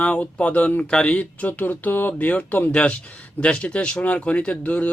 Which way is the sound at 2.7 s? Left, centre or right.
Centre.